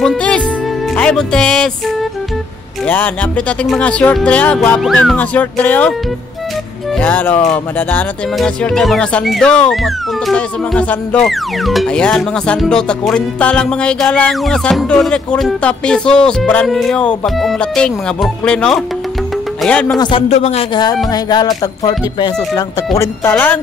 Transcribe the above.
Buntis. Hi, Buntis. Ayan, update ating mga short dre, ah. Gwapo kayo mga short dre, oh. Ayan, oh, madadaan natin mga shirt dre, mga sando. Punta tayo sa mga sando. Ayan, mga sando, tag 40 lang mga higala ang mga sando dre, 40 pesos, brand new, bagong lating, mga Brooklyn, oh. Ayan, mga sando, mga higala, tag 40 pesos lang, tag 40 lang.